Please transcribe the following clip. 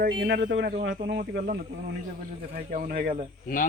এনারা তখন একটা হয়তো অনুমতি করলাম না, তখন উনি যে বললেন যে ভাই কেমন হয়ে গেল। না।